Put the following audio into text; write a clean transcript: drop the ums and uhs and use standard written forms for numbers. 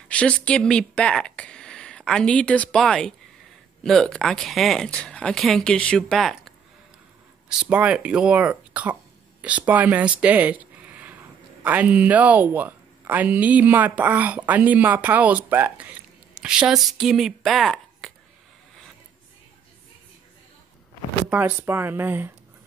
Just give me back. I need this bike. Look, I can't. I can't get you back. Spider-Man's dead. I know. I need my powers back. Just give me back. Goodbye, Spider-Man.